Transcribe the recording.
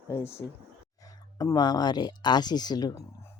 వేసి అమ్మవారి ఆశీస్సులు.